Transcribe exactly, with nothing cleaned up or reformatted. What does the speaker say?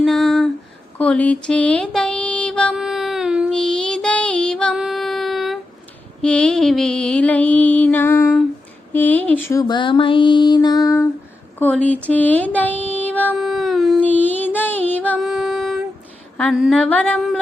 కొలిచే దైవం ఈ దైవం. ఏ వేలైనా ఏ శుభమైనా కొలిచే దైవం ఈ దైవం. అన్నవరంలో.